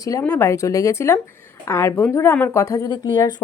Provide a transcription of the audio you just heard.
ছিলাম না, বাড়ি চলে গেছিলাম। আর বন্ধুরা, আমার কথা যদি ক্লিয়ার।